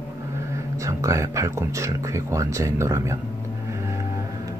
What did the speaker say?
창가에 팔꿈치를 괴고 앉아있노라면.